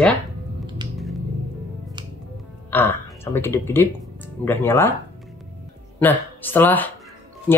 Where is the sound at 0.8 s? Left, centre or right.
Centre.